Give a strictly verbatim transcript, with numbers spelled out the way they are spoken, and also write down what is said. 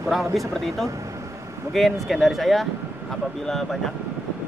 Kurang lebih seperti itu. Mungkin sekian dari saya. Apabila banyak